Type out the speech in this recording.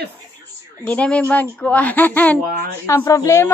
Di na may magkuan. Ang problema.